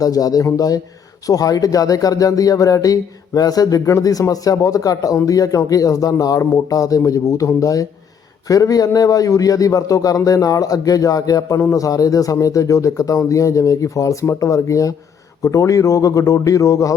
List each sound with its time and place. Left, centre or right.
0.0 s speech: left